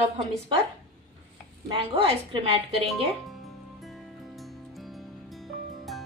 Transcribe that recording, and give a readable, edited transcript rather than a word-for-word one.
अब हम इस पर mango ice cream add करेंगे।